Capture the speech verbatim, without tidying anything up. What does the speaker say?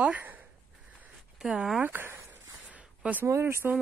Так, посмотрим, что у